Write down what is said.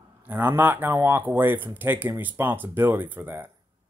And I'm not going to walk away from taking responsibility for that.